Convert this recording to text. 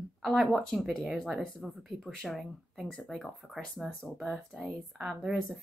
I like watching videos like this of other people showing things that they got for Christmas or birthdays, and there is a